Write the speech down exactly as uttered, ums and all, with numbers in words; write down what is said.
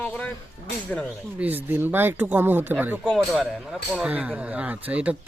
করে বিশ দিন হবে ভাই। বিশ দিন বা একটু কমও হতে পারে। একটু কম হতে পারে, মানে পনেরো বিশ দিন হবে। আচ্ছা, এটা।